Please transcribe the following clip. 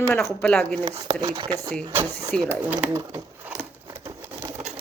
Man ako palagi nag-straight kasi nasisira yung buko.